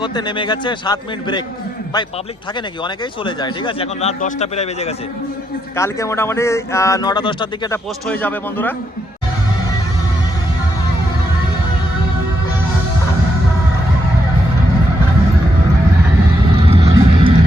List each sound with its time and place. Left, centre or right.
0.0 s speech: centre
2.8 s a man's voice: centre
5.7 s speech: centre
16.6 s music: centre